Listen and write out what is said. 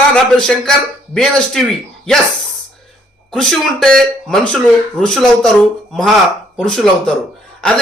నా పేరు Shankar, BNS TV. Yes, కృషి ఉంటే మనుషులు ఋషులు అవుతారు, మహా పురుషులు అవుతారు. అదే.